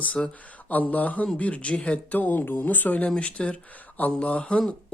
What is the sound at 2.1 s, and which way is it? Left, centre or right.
Speech, left.